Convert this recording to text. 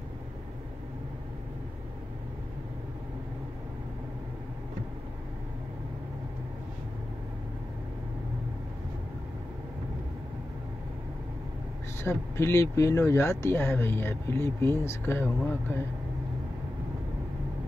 सब फिलिपिनो जाति है भैया, फिलीपींस का हुआ का।